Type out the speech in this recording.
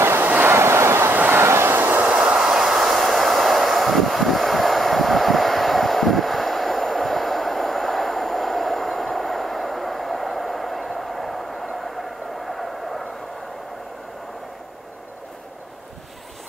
(no speech)